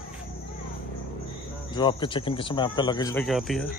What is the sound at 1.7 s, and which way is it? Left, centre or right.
Speech, centre.